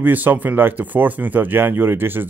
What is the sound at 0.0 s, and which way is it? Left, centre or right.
Speech, right.